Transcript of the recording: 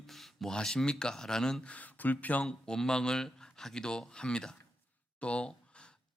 뭐 하십니까? 라는 불평, 원망을 하기도 합니다. 또